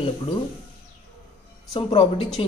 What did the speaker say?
వెళ్ళినప్పుడు some property change.